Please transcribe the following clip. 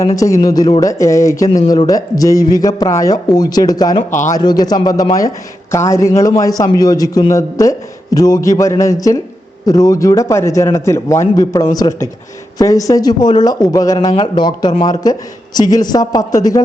ചെയ്യുന്നതിലൂടെ എഐക്ക് നിങ്ങളുടെ ജൈവിക പ്രായം ഊഹിച്ചെടുക്കാനും ആരോഗ്യ സംബന്ധമായ കാര്യങ്ങളുമായി സംയോജിക്കുന്നത് രോഗിയുടെ പരിചരണത്തിൽ വൻ വിപ്ലവം സൃഷ്ടിക്കും. ഫേസേജ് പോലുള്ള ഉപകരണങ്ങൾ ഡോക്ടർമാർക്ക് ചികിത്സാ പദ്ധതികൾ.